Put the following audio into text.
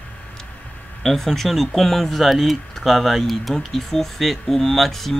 En fonction de comment vous allez travailler. Donc il faut faire au maximum.